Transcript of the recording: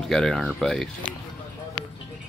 Got it on her face.